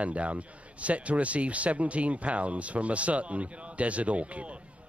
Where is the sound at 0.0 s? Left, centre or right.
Right.